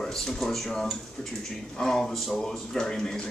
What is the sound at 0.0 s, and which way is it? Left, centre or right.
Speech, centre.